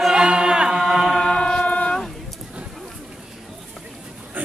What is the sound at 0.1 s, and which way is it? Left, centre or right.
Chant, right.